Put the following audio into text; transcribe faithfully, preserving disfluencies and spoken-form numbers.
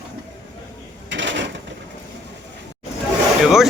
हे बघ.